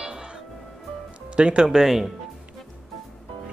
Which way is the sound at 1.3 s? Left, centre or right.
Right.